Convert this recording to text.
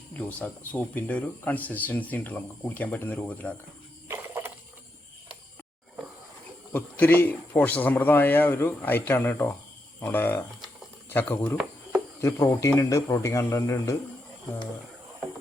ജ്യൂസാക്കുക. സൂപ്പിന്റെ ഒരു കൺസിസ്റ്റൻസി ഉണ്ടല്ലോ, നമുക്ക് കുടിക്കാൻ പറ്റുന്ന രൂപത്തിലാക്കാം. ഒത്തിരി പോഷകസമൃദ്ധമായ ഒരു ഐറ്റമാണ് കേട്ടോ നമ്മുടെ ചക്കക്കുരു. ഇത് പ്രോട്ടീൻ ഉണ്ട്, പ്രോട്ടീൻ കണ്ടൻറ്റ് ഉണ്ട്.